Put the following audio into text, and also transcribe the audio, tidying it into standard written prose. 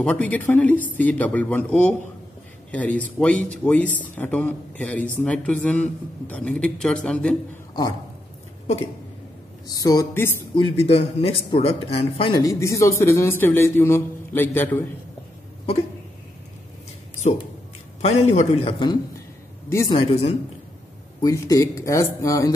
What we get finally? C double bond O, here is OH atom, here is nitrogen, the negative charge, and then R. Okay, so this will be the next product, and finally this is also resonance stabilized, you know, like that way. Okay, so finally what will happen, this nitrogen will take as in the